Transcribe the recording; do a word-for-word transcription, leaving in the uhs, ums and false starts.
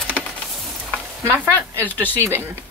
My front is deceiving.